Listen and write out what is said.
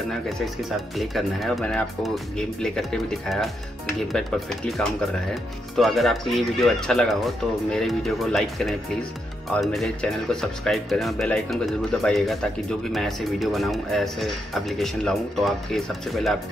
करना है, कैसे इसके साथ प्ले करना है। और मैंने आपको गेम प्ले करके भी दिखाया, तो game pad perfectly काम कर रहा है। तो अगर आपको ये वीडियो अच्छा लगा हो तो मेरे वीडियो को लाइक करें प्लीज़, और मेरे चैनल को सब्सक्राइब करें और बेल आइकन को ज़रूर दबाइएगा, ताकि जो भी मैं ऐसे वीडियो बनाऊं, ऐसे एप्लीकेशन लाऊं, तो आपके सबसे पहले आप।